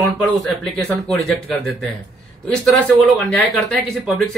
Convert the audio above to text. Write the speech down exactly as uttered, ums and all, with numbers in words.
पर उस एप्लीकेशन को रिजेक्ट कर देते हैं। तो इस तरह से वो लोग अन्याय करते हैं किसी पब्लिक से।